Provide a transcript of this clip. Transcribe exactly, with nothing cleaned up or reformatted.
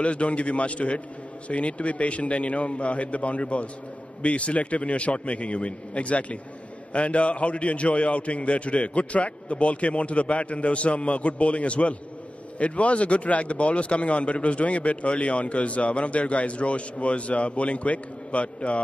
Bowlers don't give you much to hit, so you need to be patient and, you know, uh, hit the boundary balls. Be selective in your shot making, you mean? Exactly. And uh, how did you enjoy your outing there today? Good track. The ball came onto the bat and there was some uh, good bowling as well. It was a good track. The ball was coming on, but it was doing a bit early on because uh, one of their guys, Roche, was uh, bowling quick. But uh,